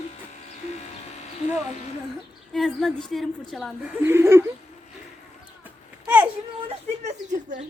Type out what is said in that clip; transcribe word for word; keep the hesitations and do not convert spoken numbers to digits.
Buna bak buna. En azından dişlerim fırçalandı. He, şimdi onun silmesi çıktı.